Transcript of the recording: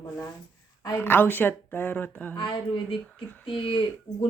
म्हणा, आयुर्वेदिक औषध तयार होतं. आयुर्वेदिक किती गुण.